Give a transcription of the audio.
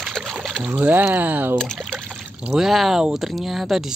Wow, ternyata di